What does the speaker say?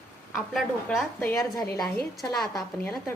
आपला ढोकळा तयार झालेला आहे. चला आता आपण याला.